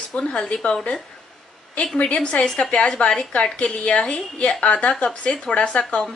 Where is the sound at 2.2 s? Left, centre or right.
Left.